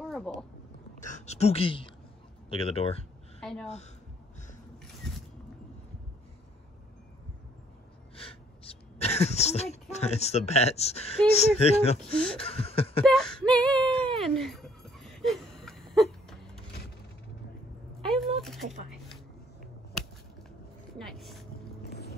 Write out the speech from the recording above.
Horrible. Spooky. Look at the door. I know. Oh my god. It's the bats. These are so cute. Batman! I love high five. Nice.